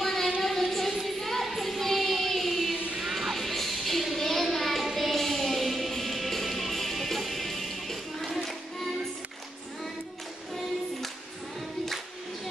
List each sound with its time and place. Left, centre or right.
0.0 s a sound: centre
0.4 s child singing: centre
3.0 s music: centre